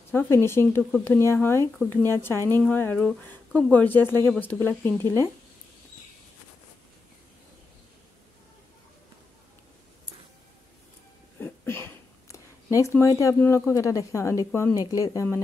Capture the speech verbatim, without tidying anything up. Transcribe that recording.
চ' ফিনিচিংটো খুব ধুনীয়া হয়, খুব ধুনীয়া চাইনিং হয় আৰু খুব গৰ্জিয়াছ লাগে বস্তুবিলাক পিন্ধিলে। নেক্সট মই এতিয়া আপোনালোকক এটা দেখা দেখুৱাম নেকলেচ মানে।